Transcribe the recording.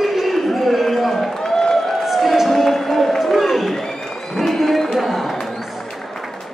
Evening, scheduled for 3 3-minute rounds.